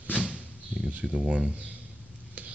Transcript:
You can see the one.